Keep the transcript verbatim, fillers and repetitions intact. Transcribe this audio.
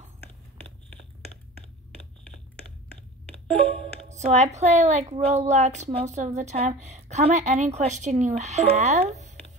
So I play like Roblox most of the time. Comment any question you have.